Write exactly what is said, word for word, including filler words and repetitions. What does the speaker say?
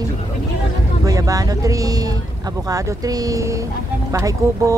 Guyabano tree, avocado tree, bahay kubo.